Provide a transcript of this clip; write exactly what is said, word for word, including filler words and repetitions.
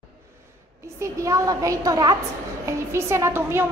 This is the elevator at Edificio Anatomía.